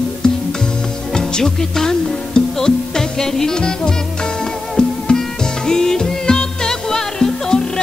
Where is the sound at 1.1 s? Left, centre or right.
Centre.